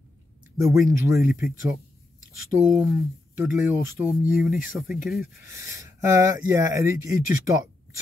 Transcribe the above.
The wind's really picked up. Storm Dudley or Storm Eunice, I think it is. Yeah, and it just got